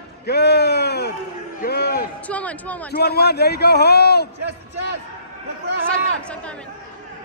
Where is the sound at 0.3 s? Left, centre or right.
Left.